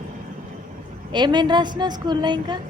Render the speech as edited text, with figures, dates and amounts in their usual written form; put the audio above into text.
ఏమేమి రాసినావు స్కూల్లో ఇంకా?